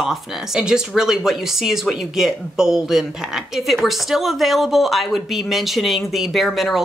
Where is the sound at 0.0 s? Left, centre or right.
Centre.